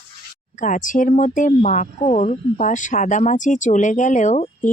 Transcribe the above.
গাছের মধ্যে মাকড় বা সাদামাছি চলে গেলেও।